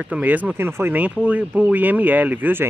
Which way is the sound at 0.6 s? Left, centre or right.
Right.